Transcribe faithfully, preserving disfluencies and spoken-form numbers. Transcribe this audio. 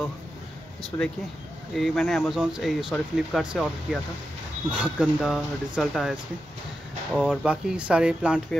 इस पर देखिए, ये मैंने अमेज़ोन से, सॉरी फ्लिपकार्ट से ऑर्डर किया था, बहुत गंदा रिज़ल्ट आया इसके। और बाकी सारे प्लांट पे।